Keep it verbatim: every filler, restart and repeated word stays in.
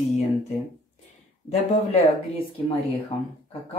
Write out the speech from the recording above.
Ингредиенты. Добавляю к грецким орехам какао.